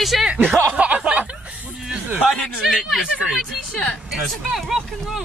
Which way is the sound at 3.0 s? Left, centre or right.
Centre.